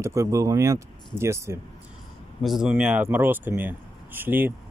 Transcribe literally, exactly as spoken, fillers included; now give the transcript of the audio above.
Такой был момент в детстве. Мы с двумя отморозками шли.